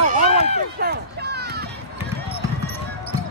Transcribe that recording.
All the way, finish down.